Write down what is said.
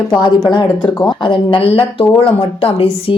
பாதி பழம் எடுத்திருக்கோம். அதை நல்லா தோலை மட்டும் அப்படியே.